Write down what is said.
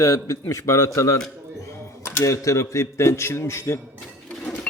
Evet, bitmiş balatalar. Diğer tarafı ipten çizmişti.